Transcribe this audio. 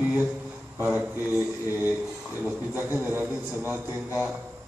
Para que el Hospital General de Ensenada tenga